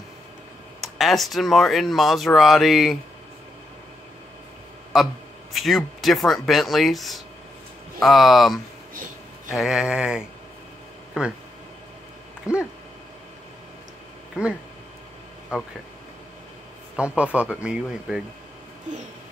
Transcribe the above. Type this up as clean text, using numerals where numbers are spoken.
Aston Martin, Maserati, a few different Bentleys. Hey, hey, hey. Come here. Come here. Come here. Okay. Don't puff up at me. You ain't big.